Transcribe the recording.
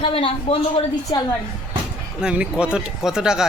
খাবে না, বন্ধ করে দিচ্ছি আলমারি। না, এমনি কত কত টাকা?